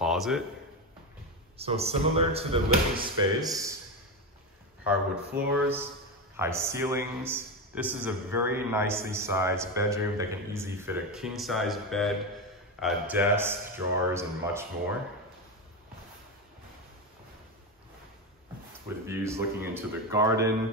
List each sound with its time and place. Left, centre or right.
0.0 s a sound: centre
1.6 s speech: right
5.4 s a man's voice: centre
19.0 s a man's voice: centre